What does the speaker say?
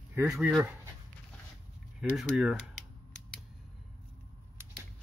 Here's where your